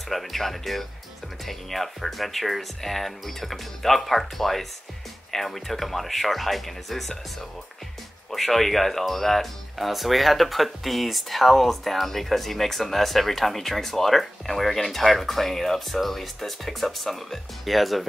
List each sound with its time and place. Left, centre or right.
0.1 s speech: centre
8.3 s speech: centre